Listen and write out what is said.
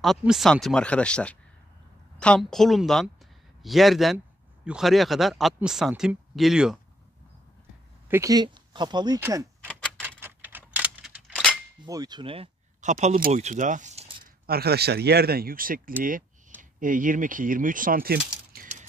60 santim arkadaşlar. Tam kolumdan yerden yukarıya kadar 60 santim geliyor. Peki kapalıyken boyutu ne? Kapalı boyutu da arkadaşlar yerden yüksekliği 22-23 santim.